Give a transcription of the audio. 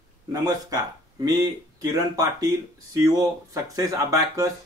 नमस्कार, मी Kiran Patil, CEO, success abacus.